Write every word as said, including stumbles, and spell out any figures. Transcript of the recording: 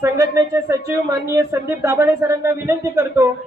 संघटनेचे सचिव माननीय संदीप दाभाडे सरांना विनंती करतो.